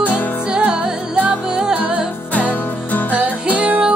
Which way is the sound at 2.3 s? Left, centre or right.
Left.